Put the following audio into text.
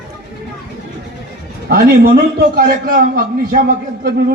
आणि म्हणून तो कार्यक्रम अग्निशामक यंत्र मिळून.